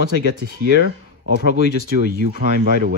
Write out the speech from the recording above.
Once I get to here, I'll probably just do a U prime right away.